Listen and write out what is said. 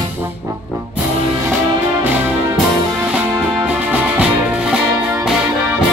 (no speech)